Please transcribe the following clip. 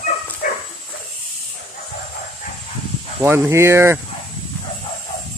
One here.